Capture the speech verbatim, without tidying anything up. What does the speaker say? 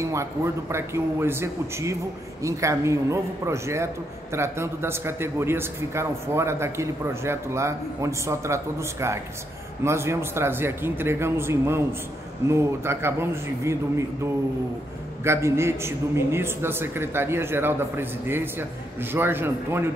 Um acordo para que o Executivo encaminhe um novo projeto tratando das categorias que ficaram fora daquele projeto lá, onde só tratou dos C A Cs. Nós viemos trazer aqui, entregamos em mãos, no, acabamos de vir do, do gabinete do ministro da Secretaria-Geral da Presidência, Jorge Antônio.